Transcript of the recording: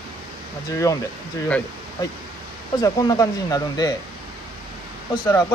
まあ、14で、14で。はい。そしたらこんな感じになるんで、そしたらこ